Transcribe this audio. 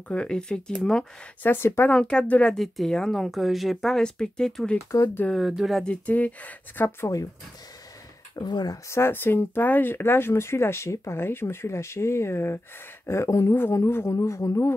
Effectivement, ça, c'est pas dans le cadre de la DT. Hein, donc, j'ai pas respecté tous les codes de la DT Scrap for You. Voilà, ça, c'est une page. Là, je me suis lâchée, pareil, je me suis lâchée. On ouvre, on ouvre, on ouvre, on ouvre.